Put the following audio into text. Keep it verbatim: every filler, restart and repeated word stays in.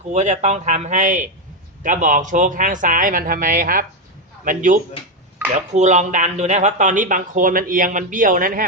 ครูก็จะต้องทำให้ กระบอกโช้คข้างซ้ายมันทำไมครับ มันยุบ เดี๋ยวครูลองดันดูนะ เพราะตอนนี้บางโคนมันเอียงมันเบี้ยวนะฮะ